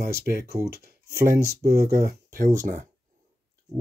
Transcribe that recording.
Nice beer called Flensburger Pilsner.